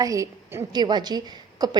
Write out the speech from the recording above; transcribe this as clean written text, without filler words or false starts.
आहे किंवा जी कपडे.